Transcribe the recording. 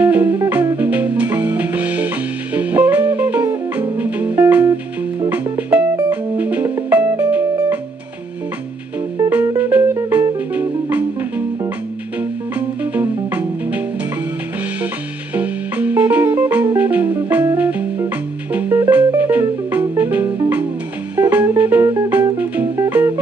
(no speech)